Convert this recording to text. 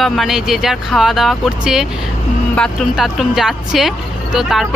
মানে যে যার খাওয়া দাওয়া করছে, বাথরুম টাথরুম যাচ্ছে। তো তারপর।